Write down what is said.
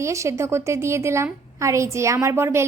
দিয়ে সেদ্ধ করতে দিয়ে দিলাম। আর এই যে আমার বর।